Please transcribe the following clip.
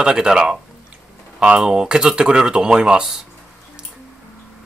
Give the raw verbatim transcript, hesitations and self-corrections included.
だけたら、あの、削ってくれると思います。